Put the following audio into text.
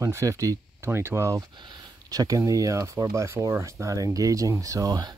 150 2012. Checking the 4x4, it's not engaging, so.